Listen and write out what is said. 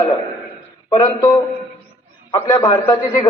आलं, परंतु आपल्या भारताची जी